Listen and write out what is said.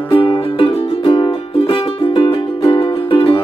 (no speech)